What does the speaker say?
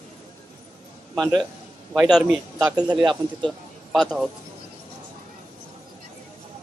Mandhar white army दाखल झालेली आपण तिथं पाहत आहोत.